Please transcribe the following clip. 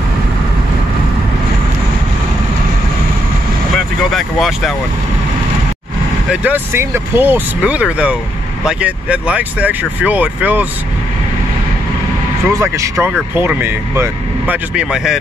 I'm gonna have to go back and watch that one. It does seem to pull smoother though. Like it likes the extra fuel. It feels like a stronger pull to me, but it might just be in my head.